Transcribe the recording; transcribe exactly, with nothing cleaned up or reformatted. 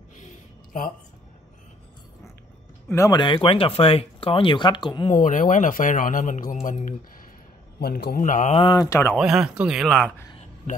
Đó. Nếu mà để quán cà phê, có nhiều khách cũng mua để quán cà phê rồi nên mình mình mình cũng đã trao đổi ha, có nghĩa là.